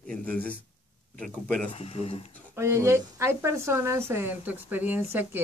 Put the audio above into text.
Entonces recuperas tu producto. Oye, ¿hay personas en tu experiencia que